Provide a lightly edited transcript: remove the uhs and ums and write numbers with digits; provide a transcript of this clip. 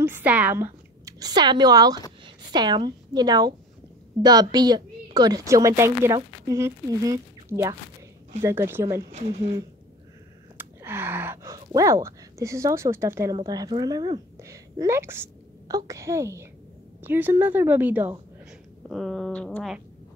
Sam. Samuel. Sam, you know, the be good human thing, you know. Yeah, he's a good human. Well, this is also a stuffed animal that I have around my room. Next, okay, here's another Barbie doll.